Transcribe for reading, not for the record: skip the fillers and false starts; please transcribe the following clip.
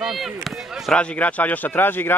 Traži igrača, Aljoša, traži igrača.